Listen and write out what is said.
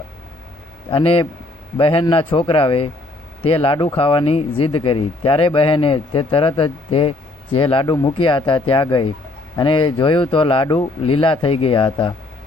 અને બહેનના છોકરાએ તે લાડુ ખાવાની જીદ કરી. ત્યારે બહેને તે તરત જ તે જે લાડુ મૂક્યા હતા ત્યાં ગઈ અને જોયું તો લાડુ લીલા થઈ ગયા હતા.